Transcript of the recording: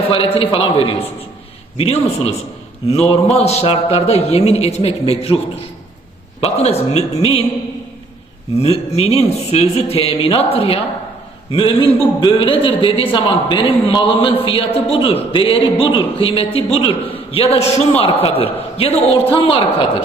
Kefaretini falan veriyorsunuz. Biliyor musunuz? Normal şartlarda yemin etmek mekruhtur. Bakınız müminin sözü teminattır ya. Mümin bu böyledir dediği zaman benim malımın fiyatı budur, değeri budur, kıymeti budur ya da şu markadır ya da orta markadır.